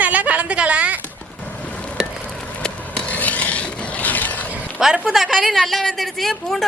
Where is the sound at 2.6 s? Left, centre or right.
Centre.